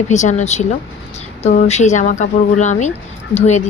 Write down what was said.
ভেজানো ছিল, তো সেই জামা কাপড়গুলো আমি ধুয়ে।